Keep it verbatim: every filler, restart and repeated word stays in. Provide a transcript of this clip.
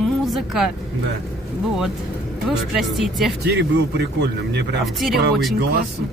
Музыка. Да. Вот. Вы уж простите. В тире было прикольно. Мне прям а в тире очень глаз классно.